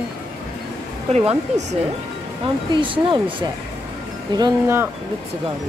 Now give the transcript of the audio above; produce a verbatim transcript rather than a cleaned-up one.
これワンピース？ワンピースのお店。いろんなグッズがある。